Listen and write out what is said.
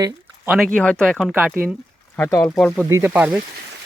অনেকেই হয়তো এখন কাটিন হয়তো অল্প অল্প দিতে পারবে।